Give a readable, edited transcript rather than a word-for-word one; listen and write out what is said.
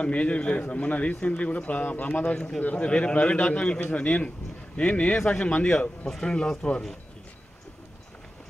Major village sir. మొన్న recently కూడా ప్రమాదవశాత్తు జరిగితే వేరే ప్రైవేట్ డాక్టర్ పిలిపించాను. నేనే సాక్ష్యం, మంది కాదు. First and last వారిని.